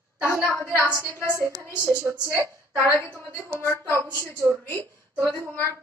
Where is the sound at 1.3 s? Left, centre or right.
Right.